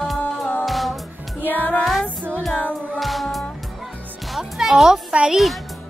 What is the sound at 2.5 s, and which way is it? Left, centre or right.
Music, left.